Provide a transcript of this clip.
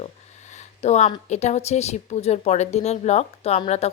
তো এটা হচ্ছে শিব পুজোর পরের দিনের ব্লগ। তো আমরা তখন